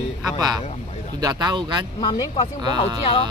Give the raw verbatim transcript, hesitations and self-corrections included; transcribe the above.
Apa? Sudah tahu kan? 嘛免掛先無好食咯。